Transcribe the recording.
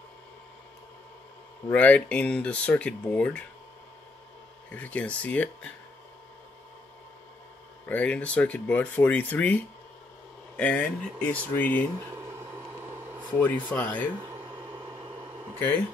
Right in the circuit board, if you can see it, right in the circuit board, 43, and it's reading 45. Okay.